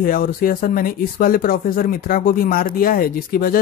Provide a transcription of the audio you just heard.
है। और उसी साथ मैंने इस वाले प्रोफेसर मित्रा को भी मार दिया है, जिसकी वजह